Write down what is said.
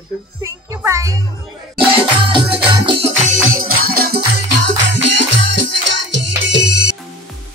Thank you, bye.